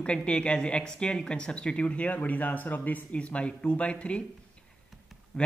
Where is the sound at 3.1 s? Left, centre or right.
Left.